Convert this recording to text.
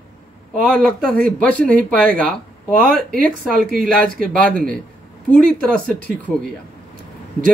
और लगता था कि बच नहीं पाएगा, और एक साल के इलाज के बाद में पूरी तरह से ठीक हो गया।